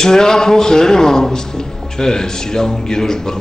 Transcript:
Չհեղափոխ է էլի հանգստը։ Չէ, Սիրամուն գիրոջ։